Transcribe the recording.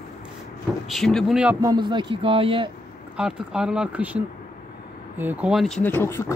Şimdi bunu yapmamızdaki gaye artık arılar kışın kovan içinde çok sık.